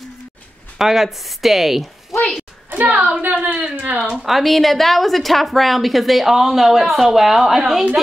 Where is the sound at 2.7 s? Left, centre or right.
Right.